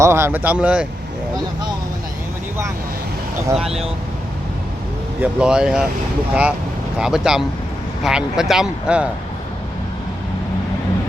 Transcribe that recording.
อ๋อผ่านประจำเลย เราจะเข้ามาวันไหนวันนี้ว่างหน่อยจบงานเร็ว เรียบร้อยฮะลูกค้าขาประจำผ่านประจำ